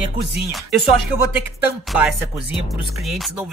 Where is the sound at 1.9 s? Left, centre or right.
Centre.